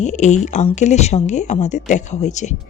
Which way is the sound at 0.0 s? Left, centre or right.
Left.